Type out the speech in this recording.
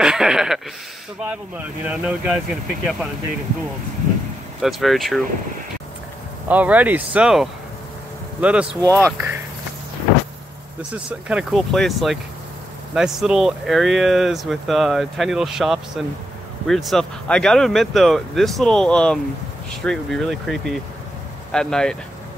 Survival mode, you know, no guy's gonna pick you up on a date in Goulds. That's very true. Alrighty, so let us walk. This is a kind of cool place, like nice little areas with tiny little shops and weird stuff. I gotta admit though, this little street would be really creepy at night.